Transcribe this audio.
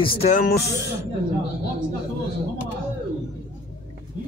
Estamos.